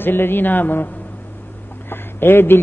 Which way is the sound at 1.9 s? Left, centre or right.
Left.